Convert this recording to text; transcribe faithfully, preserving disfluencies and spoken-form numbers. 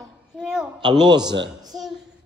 Meu. A lousa? Sim.